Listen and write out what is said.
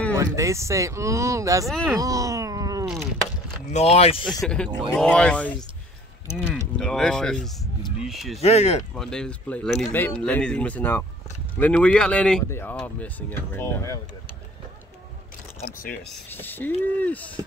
When they say that's Nice. Nice. Delicious. Delicious. Very good. Von Davis plate. Lenny's missing out. Lenny, where you at, Lenny? Oh, they all missing out right now. Hell good. I'm serious. Sheesh.